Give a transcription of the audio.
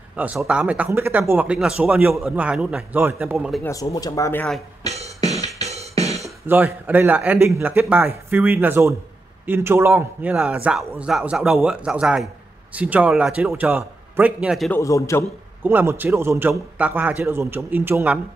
Ở 68 này ta không biết cái tempo mặc định là số bao nhiêu, ấn vào hai nút này. Rồi, tempo mặc định là số 132. Rồi, ở đây là ending là kết bài, fill in là dồn, intro long nghĩa là dạo dạo dạo đầu á, dạo dài, synchro là chế độ chờ, break nghĩa là chế độ dồn trống, cũng là một chế độ dồn trống. Ta có hai chế độ dồn trống, intro ngắn.